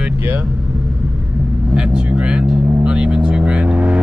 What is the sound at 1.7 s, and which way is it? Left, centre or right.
Speech, right.